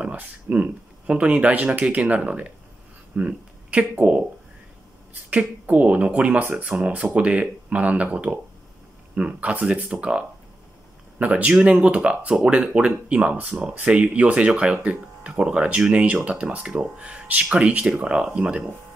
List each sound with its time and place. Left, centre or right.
0.0 s speech: right
3.2 s a sound: right
4.0 s speech: right
5.3 s speech: right